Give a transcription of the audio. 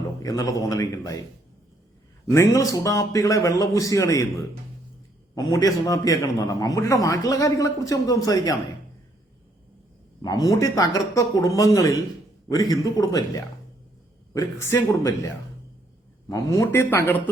എന്നുള്ള തോന്നൽ എനിക്കുണ്ടായി. നിങ്ങൾ സുഡാപ്പികളെ വെള്ളപൂശിയാണ് ചെയ്യുന്നത്. മമ്മൂട്ടിയെ സുഡാപ്പിയാക്കണം എന്ന് പറഞ്ഞാൽ മമ്മൂട്ടിയുടെ ബാക്കിയുള്ള കാര്യങ്ങളെക്കുറിച്ച് നമുക്ക് സംസാരിക്കാമേ. മമ്മൂട്ടി തകർത്ത കുടുംബങ്ങളിൽ ഒരു ഹിന്ദു കുടുംബമില്ല, ഒരു ക്രിസ്ത്യൻ കുടുംബമില്ല. മമ്മൂട്ടി തകർത്ത്.